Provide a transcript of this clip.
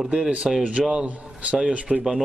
Përderisa ai është gjallë, se ai është prej banorëve.